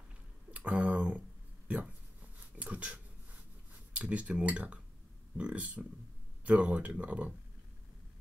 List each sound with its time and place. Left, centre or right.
0.5 s speech: right
2.3 s a sound: right
3.9 s speech: right